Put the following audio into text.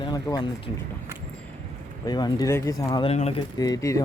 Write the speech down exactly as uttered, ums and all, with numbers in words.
സാധനങ്ങളൊക്കെ വന്നിട്ടുണ്ട് കേട്ടോ. അപ്പോൾ ഈ വണ്ടിയിലേക്ക് സാധനങ്ങളൊക്കെ കയറ്റിയിട്ട്.